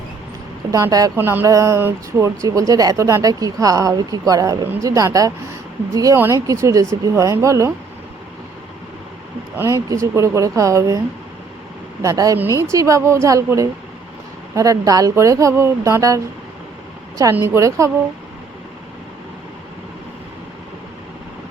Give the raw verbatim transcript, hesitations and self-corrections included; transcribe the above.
ডাঁটা এখন আমরা ছড়ছি, বলছে এত ডাঁটা কী খাওয়া হবে, কী করা হবে? বলছি ডাঁটা দিয়ে অনেক কিছু রেসিপি হয়, বলো, অনেক কিছু করে করে খাওয়া হবে। ডাঁটা এমনিই চিবাবো ঝাল করে, ডাঁটার ডাল করে খাবো, ডাঁটার চাটনি করে খাবো।